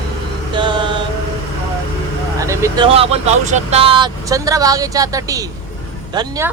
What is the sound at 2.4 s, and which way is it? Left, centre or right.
Speech, centre.